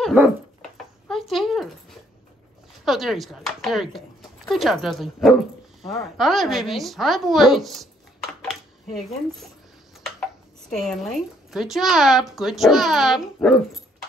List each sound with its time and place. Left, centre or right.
0.0 s dog: centre
2.8 s speech: centre
8.4 s a sound: centre
10.7 s speech: centre